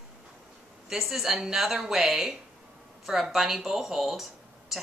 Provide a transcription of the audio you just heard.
This is another way for a bunny bow hold to